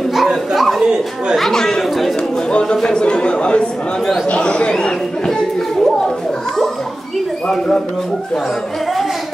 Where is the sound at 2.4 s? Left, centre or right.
Left.